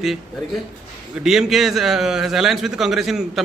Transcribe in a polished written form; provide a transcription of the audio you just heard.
ಯಾರಿಗೆ? DMK has alliance with Congress in.